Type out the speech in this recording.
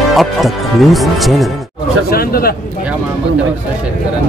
अब तक news channel. या माथ्यावरच्या शेतकऱ्यांना.